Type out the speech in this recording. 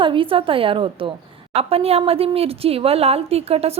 चवीचा तयार होतो. आपण यामध्ये मिरची व लाल तिखट.